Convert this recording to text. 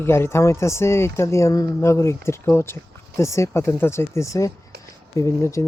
গাড়ি থামাইতেছে, Italian নাগরিকদেরকেও check করতেছে, পাতেন্তা চাইতেছে, বিভিন্ন জিনিস।